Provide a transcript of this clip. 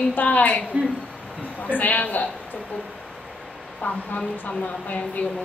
Intai. Wah, saya nggak cukup paham sama apa yang diomongin.